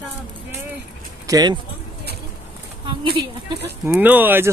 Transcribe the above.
Can? Hungry. No, I just.